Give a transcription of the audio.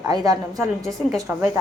5-6 నిమిషాలు ఉంచేసి ఇంకా స్టవ్ అయితే.